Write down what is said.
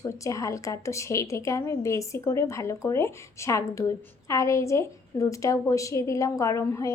করছে হালকা, তো সেই থেকে আমি বেশি করে ভালো করে শাক ধুই। আর এই যে দুধটাও বসিয়ে দিলাম, গরম হয়ে।